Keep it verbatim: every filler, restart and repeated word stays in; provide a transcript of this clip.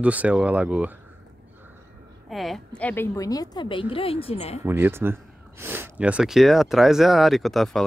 Do céu a lagoa. É, é bem bonito, é bem grande, né? Bonito, né? E essa aqui é atrás é a área que eu tava falando.